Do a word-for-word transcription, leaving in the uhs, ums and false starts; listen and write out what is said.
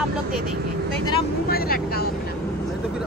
हम लोग दे देंगे, तो इतना मुंह मत लटकाओ अपना। नहीं तो फिर।